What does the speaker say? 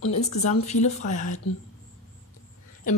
Und insgesamt viele Freiheiten. Im